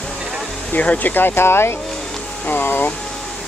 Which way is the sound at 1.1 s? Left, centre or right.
Left.